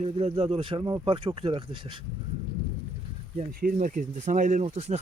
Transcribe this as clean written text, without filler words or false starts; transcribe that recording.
Şöyle biraz daha dolaşalım ama park çok güzel arkadaşlar. Yani şehir merkezinde, sanayilerin ortasında.